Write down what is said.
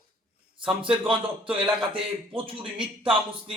শামশেরগঞ্জ অর্থ এলাকাতে প্রচুর মিথ্যা মুসলিম।